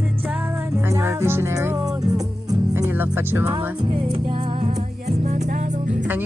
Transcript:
And you're a visionary. And you love Pachamama. And